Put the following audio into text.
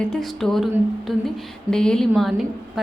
అయితే స్టోర్ ఉంటుంది. Daily morning.